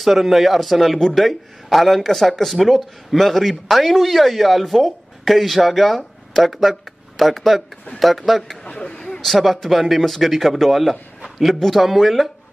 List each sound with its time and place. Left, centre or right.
0.0 s speech: centre
8.6 s speech: left
8.9 s a sound: centre
9.2 s speech: centre